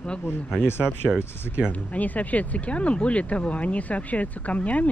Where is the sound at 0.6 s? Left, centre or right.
Left.